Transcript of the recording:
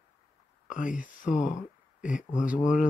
I thought it was one of